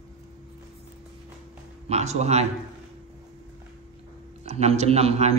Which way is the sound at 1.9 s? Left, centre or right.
Right.